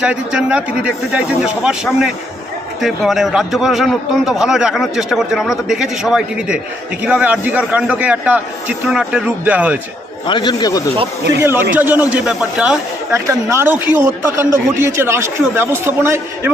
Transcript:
চাইছেন না, তিনি দেখতে চাইছেন যে সবার সামনে মানে রাজ্য প্রশাসন অত্যন্ত ভালো দেখানোর চেষ্টা করছেন। আমরা তো দেখেছি সবাই টিভিতে যে কীভাবে আরজিকর কাণ্ডকে একটা চিত্রনাট্যের রূপ দেওয়া হয়েছে। আরেকজন কে করতে সব থেকে লজ্জাজনক যে ব্যাপারটা, একটা নারকীয় হত্যাকাণ্ড ঘটিয়েছে রাষ্ট্রীয় ব্যবস্থাপনায় এবং।